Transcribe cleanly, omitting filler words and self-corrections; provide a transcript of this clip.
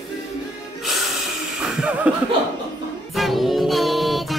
오.